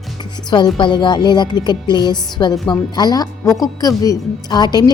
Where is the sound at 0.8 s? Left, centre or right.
Centre.